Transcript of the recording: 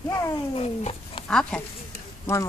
Yay! Okay. One more.